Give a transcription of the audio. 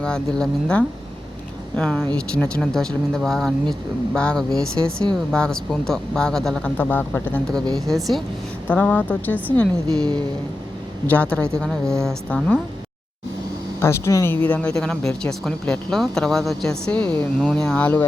దిళ్ళ మీద, ఈ చిన్న చిన్న దోశల మీద బాగా అన్ని బాగా వేసేసి, బాగా స్పూన్తో బాగా దళకంతా బాగా పట్టేంతగా వేసేసి, తర్వాత వచ్చేసి నేను ఇది జాతర అయితే కనుక వేస్తాను. ఫస్ట్ నేను ఈ విధంగా అయితే కనుక బేర్ చేసుకొని ప్లేట్లో, తర్వాత వచ్చేసి నూనె ఆలు.